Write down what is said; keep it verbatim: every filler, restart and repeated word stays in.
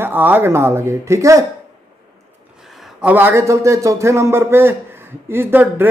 आग ना लगे, ठीक है। अब आगे चलते हैं चौथे नंबर पे, is the.